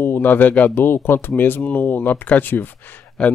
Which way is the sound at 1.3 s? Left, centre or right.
Left.